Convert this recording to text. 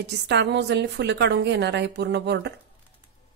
याची स्टार नोझलने फुलं काढून घेणार आहे पूर्ण बॉर्डर.